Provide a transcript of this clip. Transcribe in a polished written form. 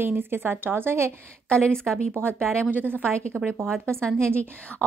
इसके साथ ट्राउज़र है, कलर इसका भी बहुत प्यारा है। मुझे तो सफ़ाई के कपड़े बहुत पसंद हैं जी।